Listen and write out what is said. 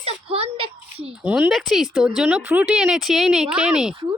Phone দেখছি। Phone দেখছিস? তোর জন্য ফ্রুটি এনেছি, এই নে, খেয়ে নে।